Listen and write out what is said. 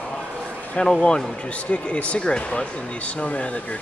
Panel 1, would you stick a cigarette butt in the snowman that you're